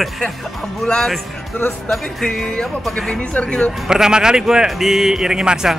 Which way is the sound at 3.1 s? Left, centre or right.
Centre.